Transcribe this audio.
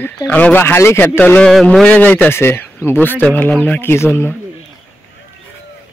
আমাকে হালি ক্ষেত হলো মরে যাইতাছে, বুঝতে পারলাম না কি জন্য।